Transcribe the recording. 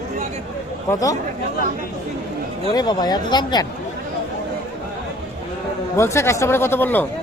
কত? ওরে বাবা, এত দাম কেন? বলছে কাস্টমার কত বললো?